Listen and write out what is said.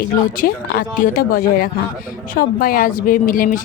এগুলো হচ্ছে আত্মীয়তা বজায় রাখা। সবাই আসবে মিলেমিশে।